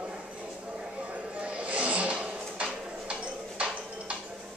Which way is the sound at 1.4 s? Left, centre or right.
Right.